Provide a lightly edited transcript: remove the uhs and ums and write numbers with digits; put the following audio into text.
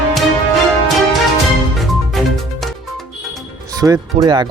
সৈয়দপুরে।